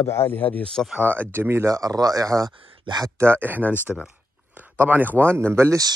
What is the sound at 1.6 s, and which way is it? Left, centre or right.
Speech, right.